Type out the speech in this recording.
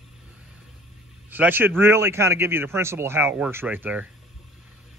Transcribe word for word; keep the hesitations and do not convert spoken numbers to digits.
So that should really kind of give you the principle of how it works right there.